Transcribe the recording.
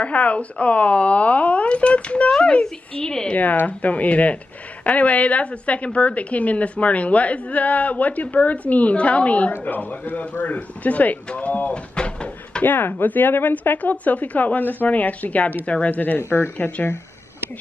Our house. Aw, that's nice. She wants to eat it. Yeah, don't eat it. Anyway, that's the second bird that came in this morning. What do birds mean? Tell me. Bird, though. Look at that bird. It's Just wait. All speckled. Yeah, was the other one speckled? Sophie caught one this morning. Actually, Gabby's our resident bird catcher.